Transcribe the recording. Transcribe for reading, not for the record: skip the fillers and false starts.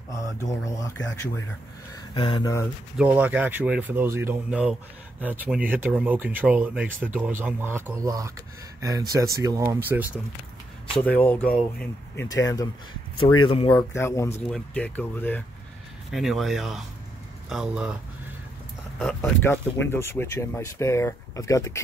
Door lock actuator. And door lock actuator, for those of you who don't know, that's when you hit the remote control, it makes the doors unlock or lock and sets the alarm system. So they all go in tandem. Three of them work. That one's limp dick over there. Anyway, I've got the window switch in my spare. I've got the key.